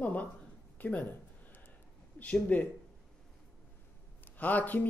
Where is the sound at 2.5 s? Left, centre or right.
Left.